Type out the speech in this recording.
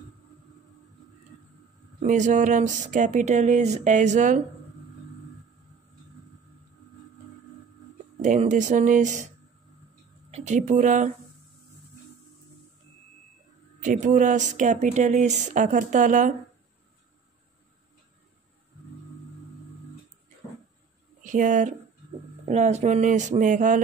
Mizoram's capital is Aizawl. Then this one is Tripura. Tripura's capital is Agartala. Here last one is Meghalaya.